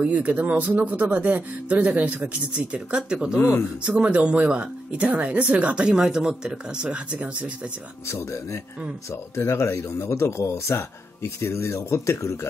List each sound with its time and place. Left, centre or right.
0.0 s speech: right
3.3 s speech: left
3.8 s speech: centre
8.1 s speech: left